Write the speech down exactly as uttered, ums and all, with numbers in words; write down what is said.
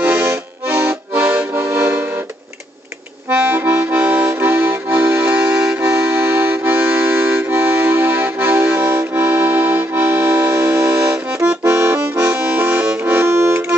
(no speech)